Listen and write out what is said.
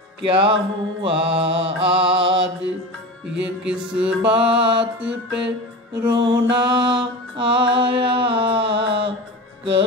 क्या हुआ आज ये किस बात पे रोना आया।